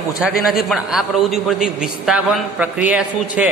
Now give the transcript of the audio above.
પૂછાતી નથી, પણ આ પ્રવૃત્તિ ઉપરથી વિસ્થાપન પ્રક્રિયા શું છે?